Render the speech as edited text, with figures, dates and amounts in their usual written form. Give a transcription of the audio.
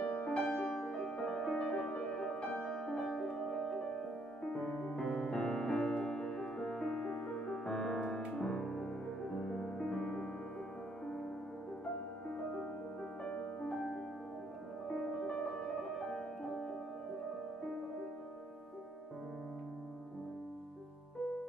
(no speech)